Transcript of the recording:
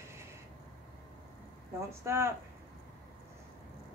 Don't stop.